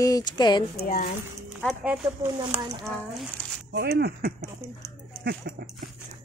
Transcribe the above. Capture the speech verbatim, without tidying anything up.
Chicken. Ayan. At eto po naman ang Okay na.